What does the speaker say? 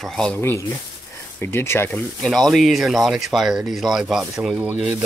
For Halloween. We did check them, and all these are not expired, these lollipops, and we will give